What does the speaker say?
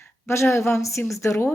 Бажаю вам всім здоров'я.